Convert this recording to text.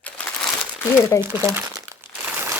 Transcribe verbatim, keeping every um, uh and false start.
ഈ ഒരു ടൈപ്പ് കേട്ടോ.